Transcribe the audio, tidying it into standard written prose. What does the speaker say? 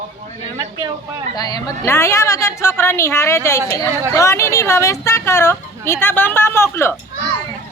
નાહ્યા વગર છોકરો નિહારે જાય છે. પાણીની વ્યવસ્થા કરો, નહીં તો બંબા મોકલો.